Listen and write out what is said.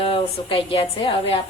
સુકાઈ ગયા છે. હવે.